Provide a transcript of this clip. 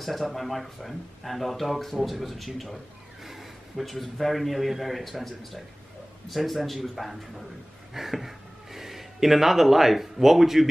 Set up my microphone, and our dog thought it was a chew toy, which was very nearly a very expensive mistake. Since then, she was banned from the room. In another life, what would you